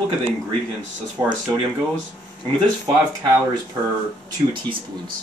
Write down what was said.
Look at the ingredients as far as sodium goes. I mean, there's 5 calories per 2 teaspoons.